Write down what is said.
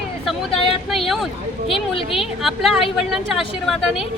समुदायातनं येऊन ही मुलगी आपल्या आईवडिलांच्या आशीर्वादाने.